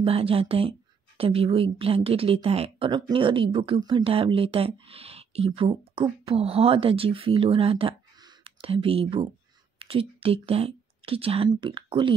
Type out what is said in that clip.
आ जाता है। तभी वो एक ब्लैंकेट लेता है और अपनी और ईबो के ऊपर डाल लेता है। ईबो को बहुत अजीब फील हो रहा था। तभी ईबो जो देखता है कि जान बिल्कुल ही।